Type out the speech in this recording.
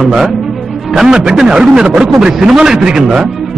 కన్న బిడ్డని అరుగు మీద పడుకోమని సినిమాలకు తిరిగిందా?